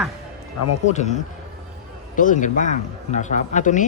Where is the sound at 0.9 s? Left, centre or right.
Left.